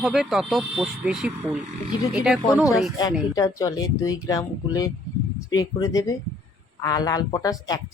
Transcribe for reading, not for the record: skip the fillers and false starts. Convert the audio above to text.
হবে তত বেশি ফুল। 0 0 এটার কোনো রিস্ক 50 1 নেই। লিটার জলে 2 গ্রাম গুলে স্প্রে করে দেবে। আর লাল পটাশ 1।